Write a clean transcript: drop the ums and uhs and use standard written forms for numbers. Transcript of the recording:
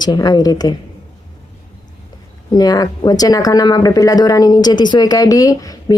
છે આવી રીતે. અને આ વચ્ચેના ખાનામાં આપણે પેલા દોરાની નીચેથી સોય કાઢી.